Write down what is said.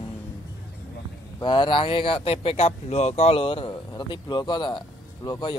Barange kak TPK Bloko, Lur. Ngerti Bloko ta? Bloko ya.